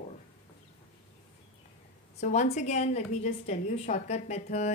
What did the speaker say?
So once again, let me just tell you shortcut method.